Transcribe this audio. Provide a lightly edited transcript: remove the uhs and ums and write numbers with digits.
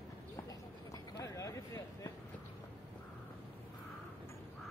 はい、上げてやって。